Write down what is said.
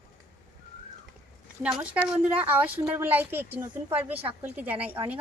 নমস্কার বন্ধুরা, আওয়াজ সুন্দরবন লাইফে একটি নতুন পর্বে সকলকে জানাই অনেক।